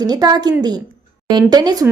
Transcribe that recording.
తాకింది. వెంటనే.